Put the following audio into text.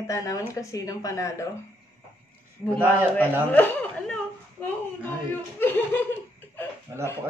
Kita naman kung sinong panalo. Madaya ka lang. Ano? Oh, Ay. Wala pa.